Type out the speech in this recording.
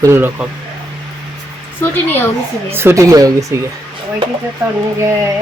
কোনো রকম। ছুটি নিয়েও গেছি গে। ছুটি নিয়েও গেছি গে। ওইটি তো তোর নিগে।